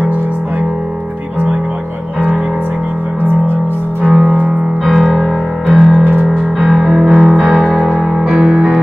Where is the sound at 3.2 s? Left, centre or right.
Right.